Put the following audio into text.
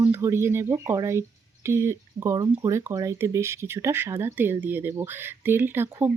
ধরিয়ে নেব। কড়াইটি গরম করে কড়াইতে বেশ কিছুটা সাদা তেল দিয়ে দেব। তেলটা খুব